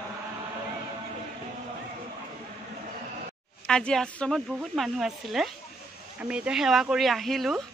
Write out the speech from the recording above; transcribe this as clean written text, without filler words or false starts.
আজি আশ্ৰমত বহুত মানুহ আছিলে। আমি এতিয়া সেৱা কৰি আহিলোঁ।